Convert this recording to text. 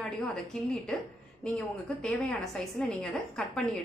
அதை கிள்ளிட்டு நீங்கள் உங்களுக்கு தேவையான சைஸில் நீங்கள் அதை கட் பண்ணி.